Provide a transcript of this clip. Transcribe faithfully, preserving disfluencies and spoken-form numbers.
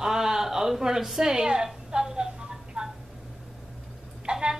Uh, I was gonna say. Yeah, and then.